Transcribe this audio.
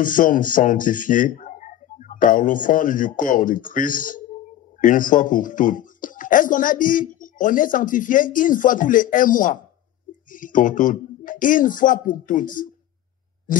Sommes sanctifiés par l'offrande du corps de Christ une fois pour toutes. Est-ce qu'on a dit on est sanctifié une fois tous les un mois? Pour toutes. Une fois pour toutes.